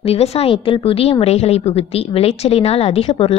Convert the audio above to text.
விவசாயத்தில் புதிய முறைகளைப் புகுத்தி விளைச்சலினால் அதிக.